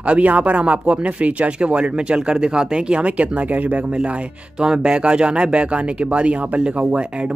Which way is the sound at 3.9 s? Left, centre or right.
Right.